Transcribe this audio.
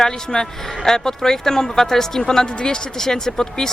Zebraliśmy pod projektem obywatelskim ponad 200 tysięcy podpisów.